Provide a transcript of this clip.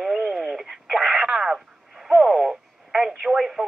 Need to have full and joyful.